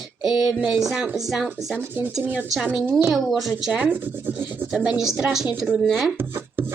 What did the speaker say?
Zamkniętymi oczami nie ułożycie. To będzie strasznie trudne.